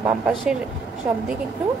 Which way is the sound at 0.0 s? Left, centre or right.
Centre.